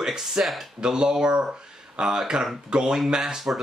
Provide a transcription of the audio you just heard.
Except the lower kind of going mass for